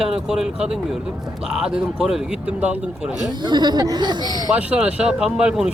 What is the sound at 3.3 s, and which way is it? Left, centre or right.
Speech, right.